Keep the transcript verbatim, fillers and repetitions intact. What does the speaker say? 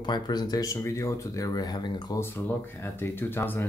Pi presentation video. Today we're having a closer look at the two thousand.